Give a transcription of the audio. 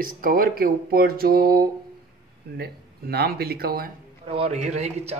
इस कवर के ऊपर जो नाम भी लिखा हुआ है और ये रहेगी।